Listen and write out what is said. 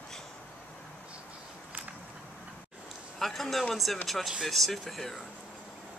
How come no one's ever tried to be a superhero?